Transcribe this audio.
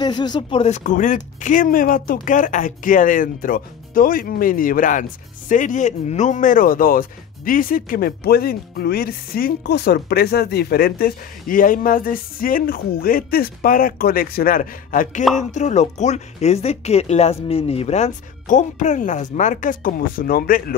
Ansioso por descubrir qué me va a tocar aquí adentro. Toy Mini Brands, serie número 2. Dice que me puede incluir 5 sorpresas diferentes y hay más de 100 juguetes para coleccionar. Aquí adentro lo cool es de que las Mini Brands compran las marcas como su nombre lo